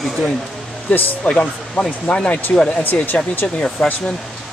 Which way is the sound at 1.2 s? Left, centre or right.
Left.